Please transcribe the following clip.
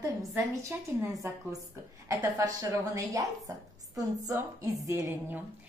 Готовим замечательную закуску. Это фаршированные яйца с тунцом и зеленью.